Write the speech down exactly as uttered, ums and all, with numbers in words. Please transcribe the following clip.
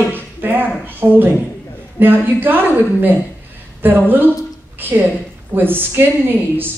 Banner holding it. Now, you got to admit that a little kid with skin knees.